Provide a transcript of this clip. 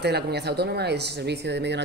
De la Comunidad Autónoma y ese Servicio de Medio.